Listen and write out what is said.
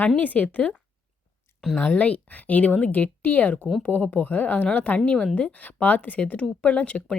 தண்ணி சேர்த்து நல்லா இது வந்து கெட்டியாக இருக்கும் போக போக. அதனால் தண்ணி வந்து பார்த்து சேர்த்துட்டு உப்பெல்லாம் செக் பண்ணி.